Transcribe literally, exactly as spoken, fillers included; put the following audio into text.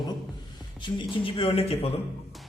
Şimdi ikinci bir örnek yapalım.